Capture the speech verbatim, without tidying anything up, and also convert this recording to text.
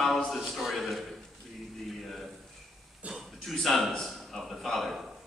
Follows the story of the, the, the, uh, the two sons of the father.